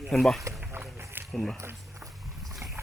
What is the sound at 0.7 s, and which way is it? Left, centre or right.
Run, right.